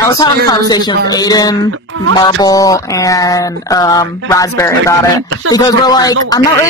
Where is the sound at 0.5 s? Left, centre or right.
Centre.